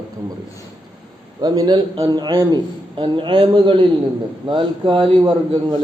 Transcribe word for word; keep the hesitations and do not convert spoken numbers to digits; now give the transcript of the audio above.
അർത്ഥം പറയും. മിനൽ അൻആമി, അൻആമുകളിൽ നിന്ന്, നാൽക്കാലി വർഗങ്ങളിൽ.